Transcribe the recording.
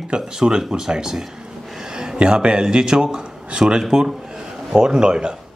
Surajpur side से। यहाँ पे LG चौक, सूरजपुर और नोएडा।